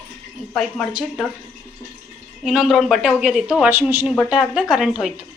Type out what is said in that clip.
Pipe ಮಡಚಿಟ್ಟು ಇನ್ನೊಂದು round ಬಟ್ಟೆ ಒಗೆಯೋದಿತ್ತು. Washing ಮಿಷಿನಿಗೆ ಬಟ್ಟೆ ಹಾಕಿದೆ, ಕರೆಂಟ್ ಹೋಯ್ತು.